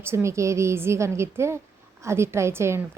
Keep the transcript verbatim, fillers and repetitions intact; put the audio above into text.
మీకు ఏది ఈజీగా అనిపిస్తే అది ట్రై చేయండి.